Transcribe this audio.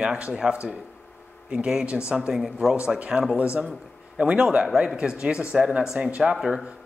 Actually have to engage in something gross like cannibalism. And we know that, right? Because Jesus said in that same chapter,